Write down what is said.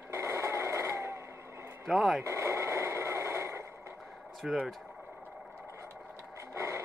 Die. Let's reload.